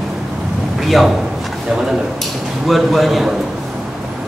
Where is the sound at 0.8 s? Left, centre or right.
Centre.